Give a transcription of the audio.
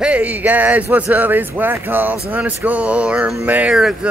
Hey guys, what's up? It's Wyckoff's underscore America.